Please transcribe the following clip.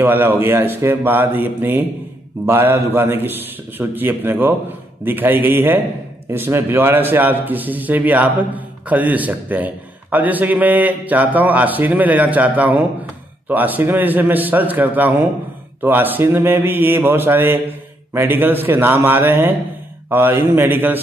वाला हो गया। इसके बाद ये अपनी 12 दुकानें की सूची अपने को दिखाई गई है। इसमें भीलवाड़ा से आप किसी से भी आप खरीद सकते हैं। अब जैसे कि मैं चाहता हूँ आसींद में लेना चाहता हूँ, तो आसींद में जैसे मैं सर्च करता हूँ तो आसींद में भी ये बहुत सारे मेडिकल्स के नाम आ रहे हैं और इन मेडिकल्स।